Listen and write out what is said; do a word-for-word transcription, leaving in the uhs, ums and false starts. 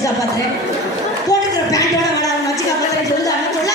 காப்பாத்துறேன், போட்டுக்கிற பேண்டோட வாடா, உன்னை வச்சு காப்பாத்துறேன் சொல்லுதானா? சொல்ல.